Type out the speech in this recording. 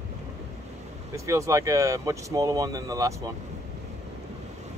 This feels like a much smaller one than the last one.